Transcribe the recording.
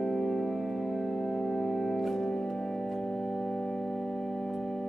(no speech)